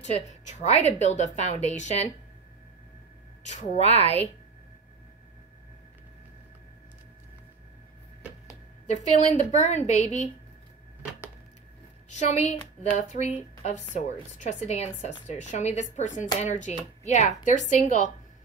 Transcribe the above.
To try to build a foundation. Try. They're feeling the burn, baby. Show me the Three of Swords. Trusted ancestors. Show me this person's energy. Yeah, they're single.